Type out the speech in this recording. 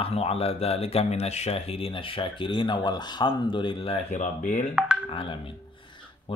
Nahnu ala dzalika minasyahidin syakirin walhamdulillahi rabbil alamin.